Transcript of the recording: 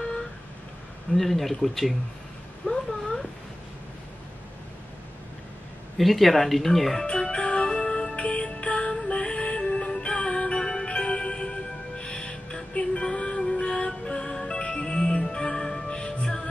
Ini dia nyari kucing. Mama. Ini Tiara Andininya ya.